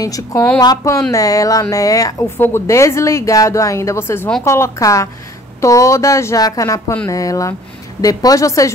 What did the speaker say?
Com a panela, né, o fogo desligado ainda, vocês vão colocar toda a jaca na panela. Depois vocês